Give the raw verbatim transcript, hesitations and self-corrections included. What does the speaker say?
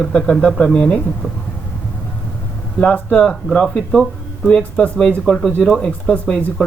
ಇರ್ತಕ್ಕಂಥ ಪ್ರಮೇಯನೇ ಇತ್ತು. Last graph ಇತ್ತು two x plus y equal to zero, x plus y equal.